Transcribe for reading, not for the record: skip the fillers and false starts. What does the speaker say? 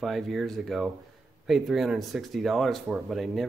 5 years ago. Paid $360 for it, but I never